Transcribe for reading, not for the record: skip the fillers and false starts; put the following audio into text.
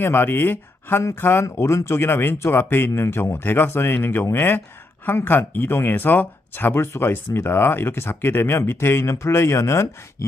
말이 한 칸 오른쪽이나 왼쪽 앞에 있는 경우, 대각선에 있는 경우에 한 칸 이동해서 잡을 수가 있습니다. 이렇게 잡게 되면 밑에 있는 플레이어는